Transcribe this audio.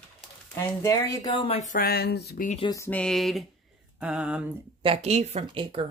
And there you go, my friends. We just made Becky from Acre.